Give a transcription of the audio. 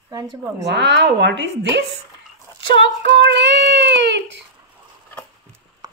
Lunch box. Wow, what is this? Chocolate.